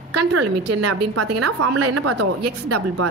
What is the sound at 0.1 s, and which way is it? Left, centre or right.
A woman's voice, right.